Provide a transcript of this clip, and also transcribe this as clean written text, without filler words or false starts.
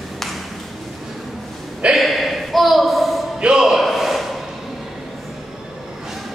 Ei. Os. Yoi.